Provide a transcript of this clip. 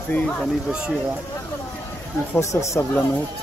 אני ושירה, עם חוסר סבלנות.